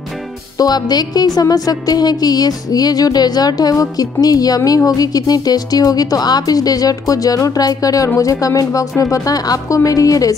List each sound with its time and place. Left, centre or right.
0.6 s speech: left